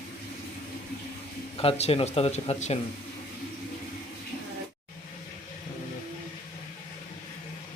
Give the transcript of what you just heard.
খাচ্ছেন ওস্তাদ হচ্ছে খাচ্ছেন।